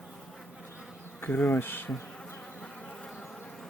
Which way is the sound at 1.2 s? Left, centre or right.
Left.